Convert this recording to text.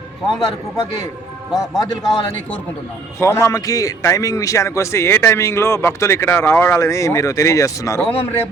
స్వామివారి కృపకి బాధ్యులు కావాలని కోరుకుంటున్నాం. హోమంకి టైమింగ్ విషయానికి వస్తే ఏ టైమింగ్లో భక్తులు ఇక్కడ రావాలని మీరు తెలియజేస్తున్నారు? హోమం రేపు.